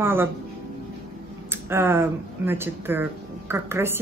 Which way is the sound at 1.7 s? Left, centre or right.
Centre.